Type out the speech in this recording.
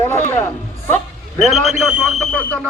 వేలాదిగా స్వాగతం పలుకుతున్నారు.